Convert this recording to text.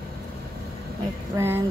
My friend.